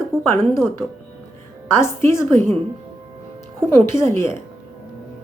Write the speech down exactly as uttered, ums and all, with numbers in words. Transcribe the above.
खूप आनंद होतो. आज तीच बहीण खूप मोठी झाली आहे.